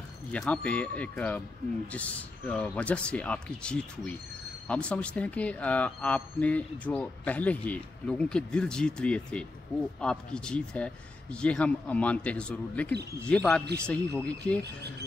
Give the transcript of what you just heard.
यहाँ पे एक जिस वजह से आपकी जीत हुई, हम समझते हैं कि आपने जो पहले ही लोगों के दिल जीत लिए थे वो आपकी जीत है, ये हम मानते हैं ज़रूर। लेकिन ये बात भी सही होगी कि।